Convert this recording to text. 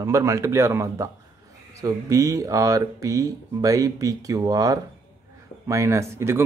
Number multiply ஆகிற மாதிரி தான். So BRP by PQR minus இதுக்கும்.